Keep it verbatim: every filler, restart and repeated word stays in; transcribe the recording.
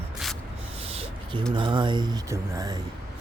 কেউ নাই, কেউ নাই।